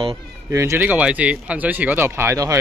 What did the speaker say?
沿住呢個位置噴水池嗰度排到去。